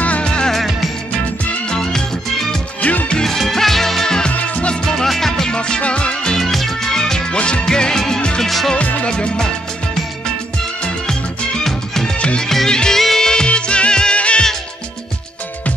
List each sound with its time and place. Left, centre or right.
0.0 s music: left
0.5 s music: centre
1.7 s music: centre
2.8 s music: left
3.1 s music: centre
4.3 s music: left
4.8 s music: centre
8.4 s music: centre
8.7 s music: left
9.1 s music: centre
11.6 s music: centre
12.2 s music: left
12.4 s music: centre